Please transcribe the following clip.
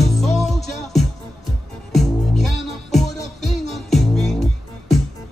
Soldier can't afford a thing on TV.